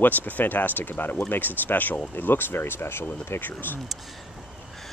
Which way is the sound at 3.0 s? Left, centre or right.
Left.